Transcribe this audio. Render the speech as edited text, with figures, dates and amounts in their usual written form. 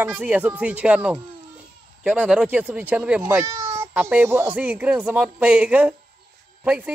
ង់ស៊ីអាស៊ុបស៊ីឈឿននោះ ចង់ដឹងថារសជាតិស៊ុបស៊ីឈឿនវាមិនអាពេលវក់ស៊ីគ្រឿងសមុទ្រពេកភ្លេចស៊ី។